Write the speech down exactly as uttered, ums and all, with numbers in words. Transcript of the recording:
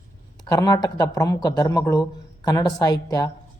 ಕರ್ನಾಟಕದ ಪ್ರಮುಖ ಧರ್ಮಗಳು, ಕನ್ನಡ ಸಾಹಿತ್ಯ.